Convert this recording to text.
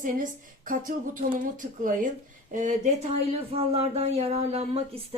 Katıl butonumu tıklayın. Detaylı fallardan yararlanmak isterseniz.